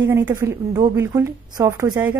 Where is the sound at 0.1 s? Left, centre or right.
Centre.